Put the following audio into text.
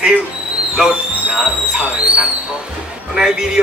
Siêu lột đó, trời nắng. Hôm nay video.